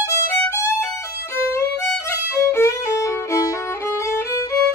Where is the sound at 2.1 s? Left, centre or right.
Left.